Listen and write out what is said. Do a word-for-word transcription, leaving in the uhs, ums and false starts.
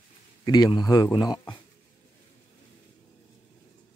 Cái điểm hở của nó.